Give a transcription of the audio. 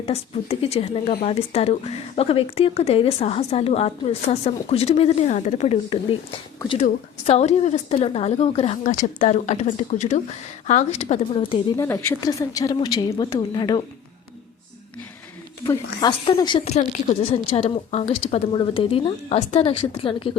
స్ఫూర్తికి చిహ్నంగా భావిస్తారు. ఒక వ్యక్తి యొక్క ధైర్య సాహసాలు, ఆత్మవిశ్వాసం కుజుడి మీదనే ఆధారపడి ఉంటుంది. కుజుడు సౌర్య వ్యవస్థలో నాలుగవ గ్రహంగా చెప్తారు. అటువంటి కుజుడు ఆగస్టు 13వ తేదీన నక్షత్ర సంచారము చేయబోతూ ఉన్నాడు. హస్త నక్షత్రానికి కుజ సంచారము ఆగస్టు 13వ తేదీన హస్త నక్షత్రానికి.